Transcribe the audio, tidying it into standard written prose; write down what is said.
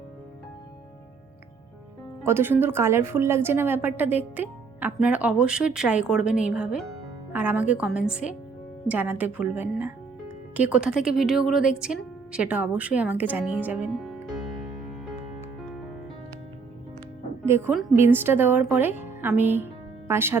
কত সুন্দর কালারফুল লাগছে না ব্যাপারটা দেখতে? আপনারা অবশ্যই ট্রাই করবেন এইভাবে, আর আমাকে কমেন্টসে জানাতে ভুলবেন না। কে কোথা থেকে ভিডিওগুলো দেখছেন সেটা অবশ্যই আমাকে জানিয়ে যাবেন। দেখুন, বিনসটা দেওয়ার পরে আমি 5-7